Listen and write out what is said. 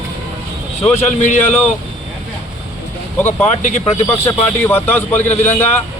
Social మీడియాలో ఒక పార్టీకి, ప్రతిపక్ష పార్టీకి వత్తాసు పలికిన విధంగా.